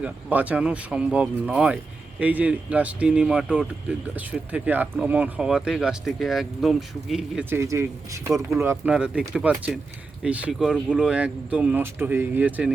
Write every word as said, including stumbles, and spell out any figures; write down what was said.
বাঁচানো সম্ভব নয়। এই যে গাছটি নিমাটোড থেকে আক্রমণ হওয়াতে গাছটিকে একদম শুকিয়ে গিয়েছে। এই যে শিকড়গুলো আপনারা দেখতে পাচ্ছেন, এই শিকড়গুলো একদম নষ্ট হয়ে গিয়েছে।